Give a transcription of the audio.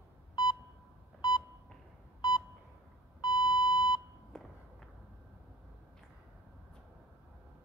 (no speech)